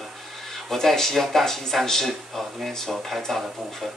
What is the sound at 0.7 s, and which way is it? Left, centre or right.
Speech, centre.